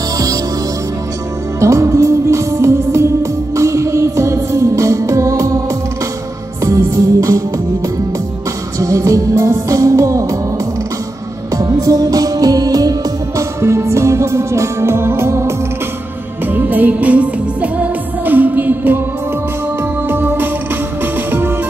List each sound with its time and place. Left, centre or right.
1.6 s music: right
6.6 s music: right
8.7 s music: right
11.5 s music: right
13.4 s music: right
16.5 s music: right
20.1 s music: right